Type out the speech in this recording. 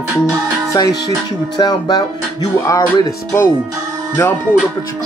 Fool. Same shit you were talking about, you were already exposed. Now I'm pulled up at your